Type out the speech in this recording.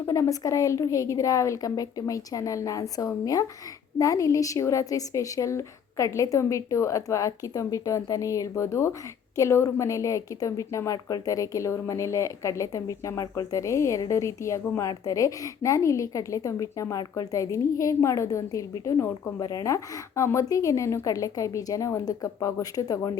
ನಮಸ್ಕಾರ, ಎಲ್ಲರೂ ಹೇಗಿದ್ದೀರಾ? Welcome back to my channel. ನಾನು ಸೌಮ್ಯ. ನಾನಿಲ್ಲಿ ಶಿವರಾತ್ರಿ ಸ್ಪೆಷಲ್ ಕಡಲೆ ತೊಂಬಿಟ್ಟು ಅಥವಾ ಅಕ್ಕಿ ತೊಂಬಿಟ್ಟು ಅಂತಲೇ ಹೇಳ್ಬೋದು. ಕೆಲವರು ಮನೇಲಿ ಅಕ್ಕಿ ತೊಂಬಿಟ್ಟನ್ನ ಮಾಡ್ಕೊಳ್ತಾರೆ, ಕೆಲವರು ಮನೇಲೆ ಕಡಲೆ ತಂಬಿಟ್ಟನ್ನ ಮಾಡ್ಕೊಳ್ತಾರೆ. ಎರಡು ರೀತಿಯಾಗೂ ಮಾಡ್ತಾರೆ. ನಾನಿಲ್ಲಿ ಕಡಲೆ ತಂಬಿಟ್ಟನ್ನ ಮಾಡ್ಕೊಳ್ತಾ ಇದ್ದೀನಿ. ಹೇಗೆ ಮಾಡೋದು ಅಂತ ಹೇಳ್ಬಿಟ್ಟು ನೋಡ್ಕೊಂಬರೋಣ. ಮೊದಲಿಗೆ ನಾನು ಕಡಲೆಕಾಯಿ ಬೀಜನ ಒಂದು ಕಪ್ ಆಗೋಷ್ಟು ತೊಗೊಂಡಿದ್ದೀನಿ.